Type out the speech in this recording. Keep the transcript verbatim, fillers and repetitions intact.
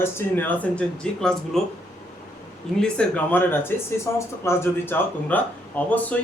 Narration change যে ক্লাসগুলো ইংলিশের গ্রামারের আছে, সেই সমস্ত ক্লাস যদি চাও তোমরা অবশ্যই।